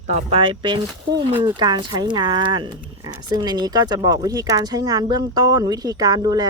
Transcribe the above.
ต่อไปเป็นคู่มือการใช้งานซึ่งในนี้ก็จะบอกวิธีการใช้งานเบื้องต้น วิธีการดูแล